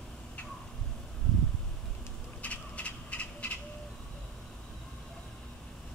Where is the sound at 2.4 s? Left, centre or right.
Left.